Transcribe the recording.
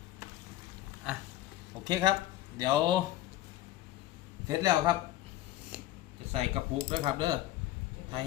อ่ะโอเคครับ เดี๋ยว เสร็จแล้วครับ จะใส่กระปุกด้วยครับเด้อ